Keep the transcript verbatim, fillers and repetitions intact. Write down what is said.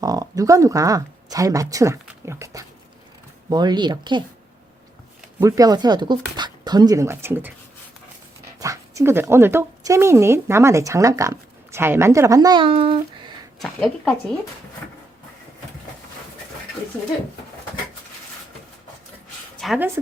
어, 누가 누가 잘 맞추나 이렇게 딱 멀리 이렇게 물병을 세워두고 탁 던지는 거야, 친구들. 자, 친구들 오늘도 재미있는 나만의 장난감 잘 만들어 봤나요? 자, 여기까지 우리 친구들 작은.